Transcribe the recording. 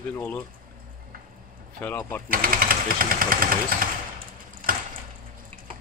Nolu Ferah Apartmanı'nın 5. katındayız.